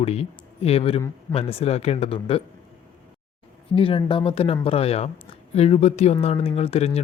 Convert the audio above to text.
കൂടി ഏവരും മനസ്സിലാക്കേണ്ടതുണ്ട്. ഇനി രണ്ടാമത്തെ നമ്പറായ 71 നിങ്ങൾ.